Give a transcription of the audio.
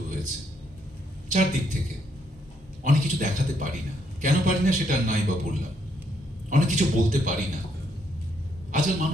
হয়েছে চারদিক থেকে। অনেক কিছু দেখাতে পারি না, কেন পারি না সেটা নাই বা বললাম। অনেক কিছু বলতে পারি না। আজকাল।